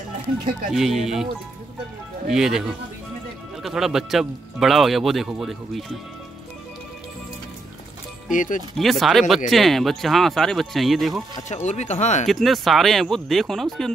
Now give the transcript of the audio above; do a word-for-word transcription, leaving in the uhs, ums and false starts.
ये ये ये ये देखो, हल्का थोड़ा बच्चा बड़ा हो गया, वो देखो वो देखो बीच में। ये तो ये सारे बच्चे हैं, बच्चे, हाँ सारे बच्चे हैं। ये देखो। अच्छा और भी कहाँ है, कितने सारे हैं, वो देखो ना उसके अंदर।